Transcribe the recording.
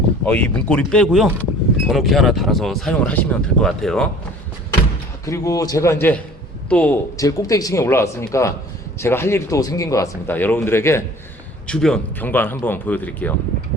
이 문고리 빼고요. 번호키 하나 달아서 사용을 하시면 될 것 같아요. 그리고 제가 이제 또 제일 꼭대기층에 올라왔으니까 제가 할 일이 또 생긴 것 같습니다. 여러분들에게 주변 경관 한번 보여드릴게요.